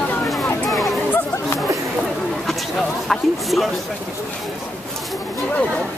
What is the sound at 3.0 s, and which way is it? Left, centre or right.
Speech, centre.